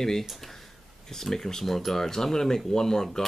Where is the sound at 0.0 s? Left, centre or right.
Centre.